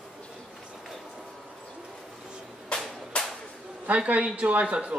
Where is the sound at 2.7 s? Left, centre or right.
Left.